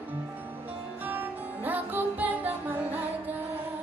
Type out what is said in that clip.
Nakupenda malaika.